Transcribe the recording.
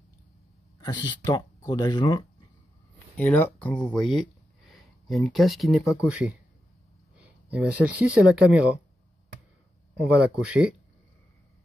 Assistant codage long. Et là, comme vous voyez, il y a une case qui n'est pas cochée. Et bien celle-ci, c'est la caméra. On va la cocher.